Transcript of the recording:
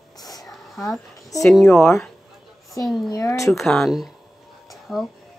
Senor. Senor Toucan.